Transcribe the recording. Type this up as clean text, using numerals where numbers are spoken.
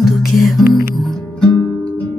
Que é um.